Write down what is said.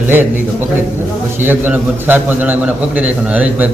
લઈ જ લીધો, પકડી જ લીધો. પછી એક જણા, 4-5 જણાએ મને પકડી રાખ્યો અને હરેશભાઈ.